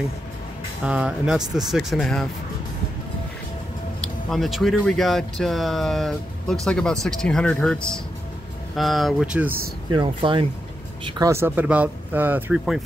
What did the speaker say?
And that's the 6.5. On the tweeter, we got, looks like about 1600 hertz, which is, you know, fine. Should cross up at about 3.5.